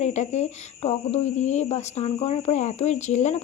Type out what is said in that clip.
এটাকে টক দই দিয়ে বা স্নান করার পরে এত এর জেল্লা না।